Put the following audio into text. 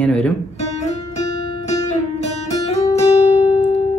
ഇങ്ങനെ വരും.